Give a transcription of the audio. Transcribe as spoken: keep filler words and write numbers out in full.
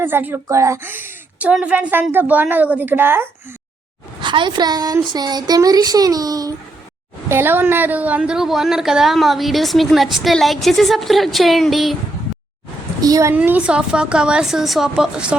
అట్లు కూడా చూడండి ఫ్రెండ్స్, అంత బాగున్నది కదా ఇక్కడ. హాయ్ ఫ్రెండ్స్, నేనైతే మీ రిషిని. ఎలా ఉన్నారు? అందరూ బాగున్నారు కదా? మా వీడియోస్ మీకు నచ్చితే లైక్ చేసి సబ్స్క్రైబ్ చేయండి. ఇవన్నీ sofa covers, sofa.